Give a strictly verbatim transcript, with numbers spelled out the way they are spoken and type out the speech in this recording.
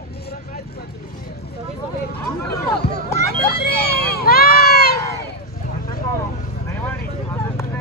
Bye.